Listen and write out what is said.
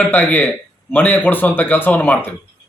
ಒಗ್ಗಟ್ಟಾಗಿ ಮನೆ ಕೊಡಿಸುವಂತ ಕೆಲಸವನ್ನು ಮಾಡ್ತೀವಿ.